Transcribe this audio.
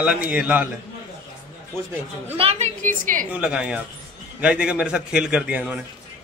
काला नहीं है, लाल है। कुछ नहीं, मार दें खींच के। क्यों लगाएंगे आप? गाइस देखिए मेरे साथ खेल कर दिया इन्होंने।